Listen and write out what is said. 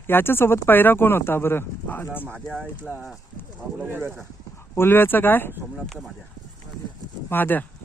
याच्यासोबत पैरा कोण होता बरं आज? माझ्या इथला आपला उलव्याचा. उलव्याचा काय? सोमनाथचा माझ्या. महाद्या.